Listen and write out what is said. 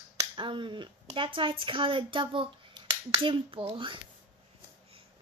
That's why it's called a double dimple.